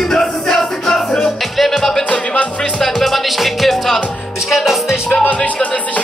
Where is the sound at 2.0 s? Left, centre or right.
Left.